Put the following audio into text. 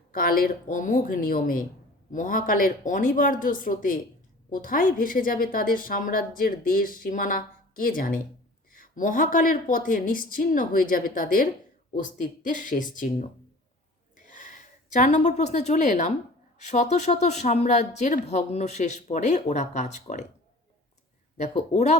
কালের অমোঘ নিয়মে, মহাকালের অনিবার্য স্রোতে কোথায় ভেসে যাবে তাদের সাম্রাজ্যের দেশ সীমানা কে জানে। মহাকালের পথে নিশ্চিহ্ন হয়ে যাবে তাদের অস্তিত্বের শেষ চিহ্ন। 4 নম্বর প্রশ্নে চলে এলাম। শত শত সাম্রাজ্যের ভগ্নশেষ পরে ওরা কাজ করে। দেখো, ওরা।